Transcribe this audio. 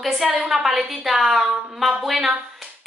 Aunque sea de una paletita más buena.